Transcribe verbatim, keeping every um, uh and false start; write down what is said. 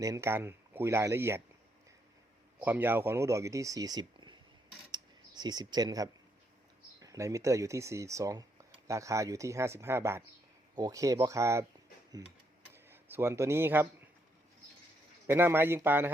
น้นการคุยรายละเอียด ความยาวของลูกดอกอยู่ที่ สี่สิบ สี่สิบ เซนครับ diameter อยู่ที่ สี่สิบสอง ราคาอยู่ที่ ห้าสิบห้า บาท โอเคบ่ครับ ส่วนตัวนี้ครับ เป็นหน้าไม้ยิงปลานะครับ